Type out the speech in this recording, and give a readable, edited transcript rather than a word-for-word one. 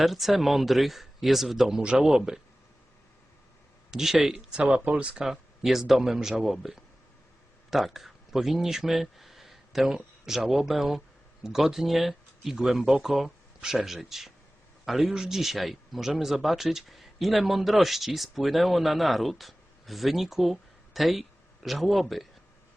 Serce mądrych jest w domu żałoby. Dzisiaj cała Polska jest domem żałoby. Tak, powinniśmy tę żałobę godnie i głęboko przeżyć. Ale już dzisiaj możemy zobaczyć, ile mądrości spłynęło na naród w wyniku tej żałoby.